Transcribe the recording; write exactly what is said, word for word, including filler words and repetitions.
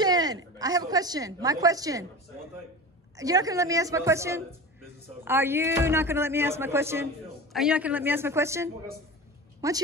I have a question. My question. One thing. You're not gonna let me ask my question? Are you not gonna let me ask my question? Are you not gonna let me ask my question? Why don't you?